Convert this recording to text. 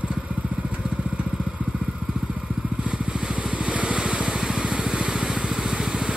(no speech)